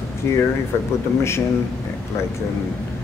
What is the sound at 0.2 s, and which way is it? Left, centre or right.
Speech, left.